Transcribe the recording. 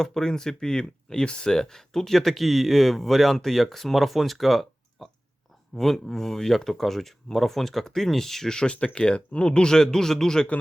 В принципі, і все. Тут є такі варіанти, як марафонська, як то кажуть, марафонська активність чи щось таке. Ну, дуже, дуже, дуже.